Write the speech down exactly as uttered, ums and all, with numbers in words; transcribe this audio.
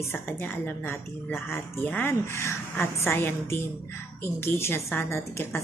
Sa kanya, alam natin lahat yan. At sayang din, engaged na sana at ikakasal.